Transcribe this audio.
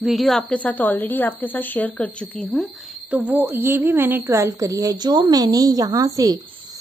Video आपके साथ already आपके साथ शेयर कर चुकी हूँ। तो वो ये भी मैंने 12 करी है। जो मैंने यहाँ से